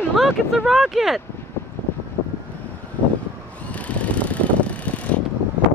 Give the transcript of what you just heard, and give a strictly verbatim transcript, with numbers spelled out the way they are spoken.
Look, it's a rocket!